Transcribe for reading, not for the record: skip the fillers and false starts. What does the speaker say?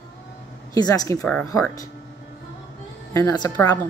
He's asking for our heart. And that's a problem.